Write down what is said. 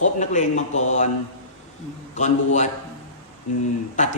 คบนักเลงมาก่อน ก่อนบวช ตัด